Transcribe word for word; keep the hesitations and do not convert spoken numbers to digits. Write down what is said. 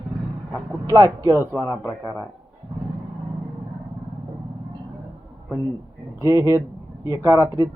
हा कुठला किळसवाणा प्रकार आहे? पण जे हे एका रात्रीत.